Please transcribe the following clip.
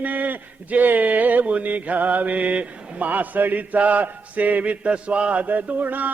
जेवून घ्यावे, मासळीचा सेवित स्वाद दुणा.